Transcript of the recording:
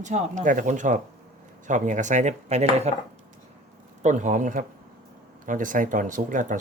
ชอบเนาะ แล้วแต่คนชอบ ชอบหยังก็ใส่ได้ไปได้เลยครับ ต้นหอมนะครับ เราจะใส่ต๋อนสุกแล้วต๋อน